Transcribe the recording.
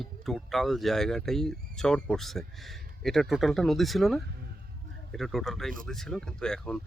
Total জায়গাটাই চর পড়ছে। এটা টোটালটা নদী ছিল না, এটা টোটালটাই নদী ছিল, কিন্তু এখন।